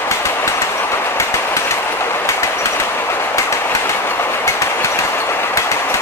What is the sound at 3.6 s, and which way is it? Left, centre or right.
Train, left.